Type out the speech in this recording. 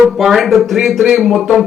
0.33 మొత్తం.